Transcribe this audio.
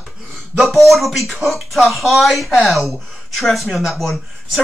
The board would be cooked to high hell. Trust me on that one. So.